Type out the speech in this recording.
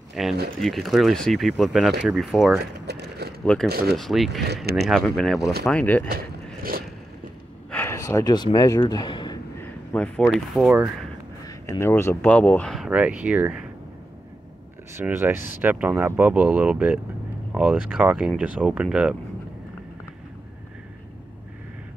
And you could clearly see people have been up here before looking for this leak, and they haven't been able to find it. So I just measured my 44, and there was a bubble right here. As soon as I stepped on that bubble a little bit, all this caulking just opened up.